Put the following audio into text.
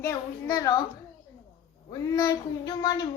네, 오늘 공주머리.